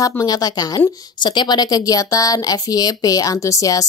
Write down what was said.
Mengatakan, setiap ada kegiatan FYP antusias.